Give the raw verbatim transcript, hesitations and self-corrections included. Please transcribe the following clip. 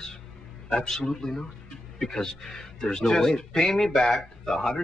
Absolutely not. Because there's no way. Just pay me back the hundred.